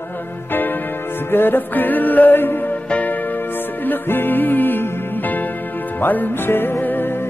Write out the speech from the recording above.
ዝገደፍክለይ ስእልኺ ትማል ምሸት።